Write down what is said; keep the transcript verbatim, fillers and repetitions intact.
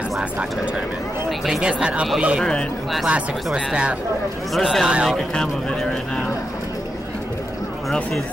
Last stock of the tournament. But he gets that up B, Alright. classic Thorstaff Thor's gotta make a combo video right now. Or else he's